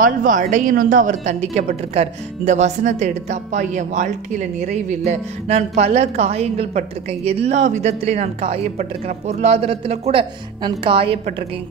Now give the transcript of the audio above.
வாழ்வு அடையணும் தான் அவர் தண்டிக்கப்பட்டிருக்கார். இந்த வசனத்தை எடுத்து, அப்பா என் வாழ்க்கையில நிறைவில்லை, நான் பல காயங்கள் பட்டிருக்கேன், எல்லா விதத்திலையும் நான் காயப்பட்டிருக்கேன், பொருளாதாரத்தில் கூட நான் காயப்பட்டிருக்கேன்.